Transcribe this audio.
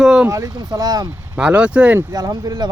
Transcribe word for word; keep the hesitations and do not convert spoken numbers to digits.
ওয়ালাইকুম সালাম। ভালো আছেন? জি, আলহামদুলিল্লাহ।